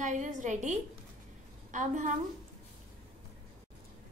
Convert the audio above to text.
Eyes is ready. अब हम